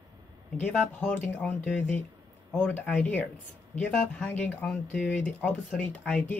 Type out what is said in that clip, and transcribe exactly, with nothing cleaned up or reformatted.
Give up holding on to the old ideas. Give up hanging on to the obsolete ideas.